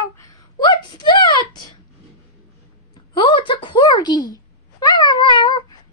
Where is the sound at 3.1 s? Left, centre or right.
Centre.